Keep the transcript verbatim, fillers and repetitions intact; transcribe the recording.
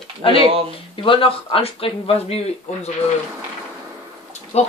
Ah, nee. Ja. Wir wollen noch ansprechen, was wie unsere Woche.